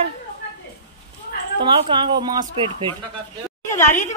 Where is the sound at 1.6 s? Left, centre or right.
Right.